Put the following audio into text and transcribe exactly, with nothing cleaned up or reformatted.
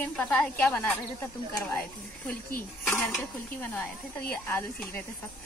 पता है क्या बना रहे थे तब तुम करवाए थे? फुल्की, घर पे फुल्की बनवाए थे, तो ये आलू छील रहे थे।